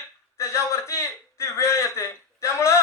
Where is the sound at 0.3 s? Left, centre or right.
Left.